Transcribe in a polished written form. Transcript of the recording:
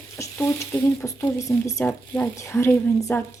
Штучки, він по 185 гривень за.